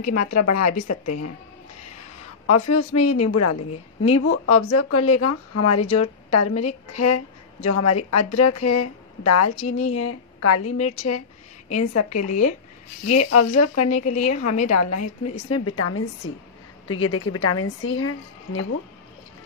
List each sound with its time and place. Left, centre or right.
0.1 s a woman's voice: left
2.4 s a woman's voice: left
9.6 s speech: left
9.8 s a woman's voice: left
10.8 s speech: left
11.7 s a woman's voice: left
13.7 s speech: left
14.7 s a woman's voice: left